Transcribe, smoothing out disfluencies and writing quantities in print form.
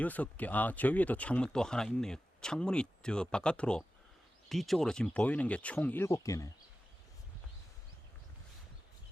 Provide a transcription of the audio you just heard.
6개. 아, 저 위에도 창문 또 하나 있네요. 창문이 저 바깥으로 뒤쪽으로 지금 보이는 게 총 7개네.